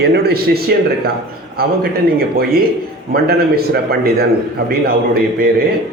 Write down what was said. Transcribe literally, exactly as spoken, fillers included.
என்னுடைய சிஷ்யன் இருக்கான், அவன்கிட்ட நீங்கள் போய் மண்டன மிஸ்ர பண்டிதன் அப்படின்னு அவருடைய பேர்.